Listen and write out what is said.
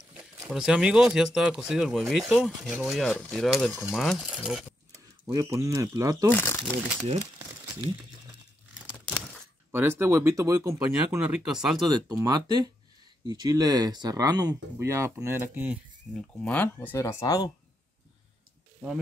Bueno, sí, amigos, ya está cocido el huevito. Ya lo voy a retirar del comal. Voy a poner en el plato. Voy a vaciar, ¿sí? Para este huevito voy a acompañar con una rica salsa de tomate y chile serrano. Voy a poner aquí en el comal, va a ser asado.